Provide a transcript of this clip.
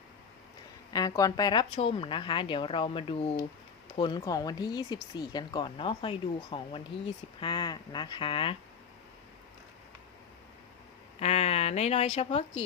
ก่อนไปรับชมนะคะ เดี๋ยวเรามาดูผลของวันที่ 24 กันก่อนเนาะค่อยดูของวันที่ 25 นะคะ ในนอยเฉพาะกิจ